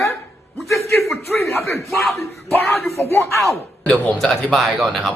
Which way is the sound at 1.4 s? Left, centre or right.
Left.